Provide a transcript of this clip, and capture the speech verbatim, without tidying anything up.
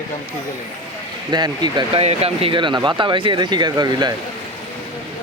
দেখেন কি কয়, কয় এ কাম ঠিক হলো না, ভাতা পাইছি এটা স্বীকার করবি লাই।